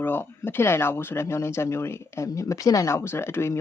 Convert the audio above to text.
တော့မဖြစ်နိုင်တော့ဘူးဆိုတဲ့မျှော်လင့်ချက်မျိုးတွေ၊မဖြစ်နိုင်တော့ဘူးဆိုတဲ့အတွေးမျိုး။